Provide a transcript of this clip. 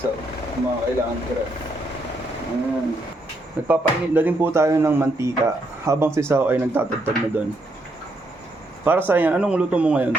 So, mga kailangan i-ref. Ayan. Nagpapainit na din po tayo ng mantika habang si Sao ay nagtatadtad na doon. Para sa yan, anong luto mo ngayon?